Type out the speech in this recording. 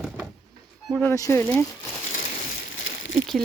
Burada da şöyle ikili.